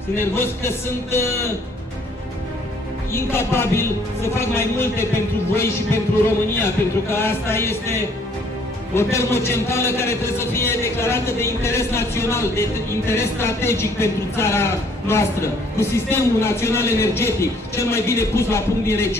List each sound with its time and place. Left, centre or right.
0.1 s a man's voice: centre
3.1 s a man's voice: centre